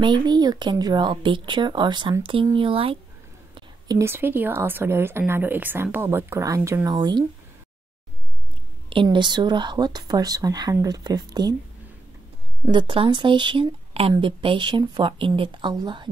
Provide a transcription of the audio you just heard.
Maybe you can draw a picture or something you like. In this video also there is another example about Quran journaling. In the Surah Hud verse 115, the translation, and be patient, for indeed Allah.